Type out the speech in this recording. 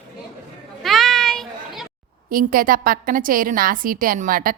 Hi. ఇంకైతే ఆ పక్కన చైరు నా సీటే అనమాట.